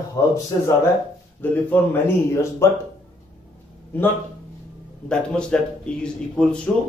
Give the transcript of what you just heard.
Herbs से ज्यादा है, they live for many years but not that much that is equals to।